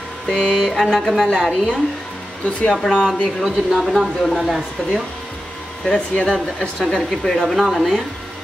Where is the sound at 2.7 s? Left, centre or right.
Centre.